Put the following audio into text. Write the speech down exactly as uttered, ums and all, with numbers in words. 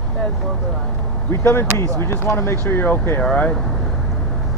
We come in peace. We just want to make sure you're okay, all right?